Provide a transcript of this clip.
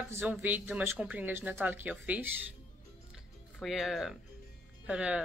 Fiz um vídeo de umas comprinhas de Natal que eu fiz. Foi para